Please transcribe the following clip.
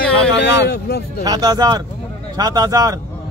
7000 7000।